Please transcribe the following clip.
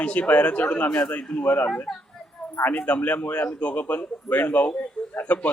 80 पायऱ्या चढून आम्ही आता इथून वर आलोय आणि दमल्यामुळे आम्ही दोघं पण बहीण भाऊ आता.